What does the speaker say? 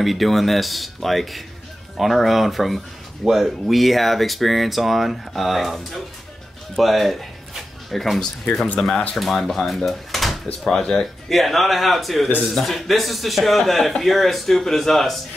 Be doing this like on our own from what we have experience on. But here comes the mastermind behind this project. Yeah, not a how-to. This is to show that if you're as stupid as us,